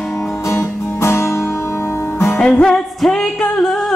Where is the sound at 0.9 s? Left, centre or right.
Left.